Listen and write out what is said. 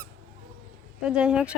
তো যাই হোক।